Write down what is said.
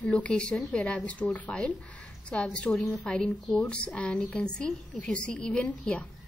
location where I have stored file. So I have storing the file in quotes, and you can see, if you see even here.